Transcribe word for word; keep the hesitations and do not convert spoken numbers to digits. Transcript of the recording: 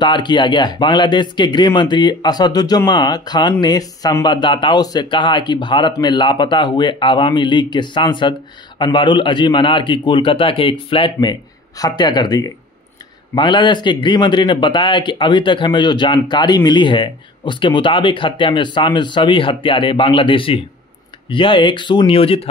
किया गया है। बांग्लादेश के गृह मंत्री असदुज्जमां खान ने संवाददाताओं से कहा कि भारत में लापता हुए आवामी लीग के सांसद अनवारुल अजीम अनार की कोलकाता के एक फ्लैट में हत्या कर दी गई। बांग्लादेश के गृह मंत्री ने बताया कि अभी तक हमें जो जानकारी मिली है उसके मुताबिक हत्या में शामिल सभी हत्यारे बांग्लादेशी हैं। यह एक सुनियोजित।